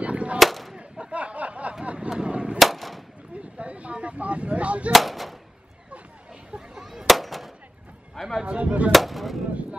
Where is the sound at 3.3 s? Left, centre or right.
Right.